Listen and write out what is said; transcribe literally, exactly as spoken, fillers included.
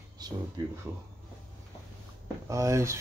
So beautiful. Eyes.